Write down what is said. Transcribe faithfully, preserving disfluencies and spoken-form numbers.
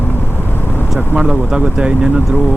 Check ಮಾಡಿದಾಗ ಗೊತ್ತಾಗುತ್ತೆ ಇನ್ನೇನಾದರೂ.